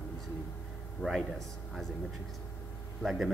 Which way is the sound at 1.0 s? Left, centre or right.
Left.